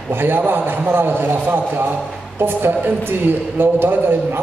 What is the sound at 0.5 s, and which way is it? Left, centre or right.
A man's voice, right.